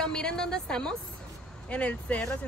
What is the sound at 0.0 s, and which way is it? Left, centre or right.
A woman's voice, centre.